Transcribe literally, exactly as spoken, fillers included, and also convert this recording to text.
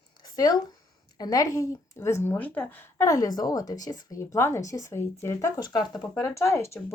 сил, енергії ви зможете реалізовувати всі свої плани, всі свої цілі. Також карта попереджає, щоб